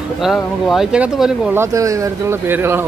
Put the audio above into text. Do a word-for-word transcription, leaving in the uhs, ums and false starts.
നമുക്ക് വായിക്കകത്ത് പോലും കൊള്ളാത്ത തരത്തിലുള്ള പേരുകളാണ്.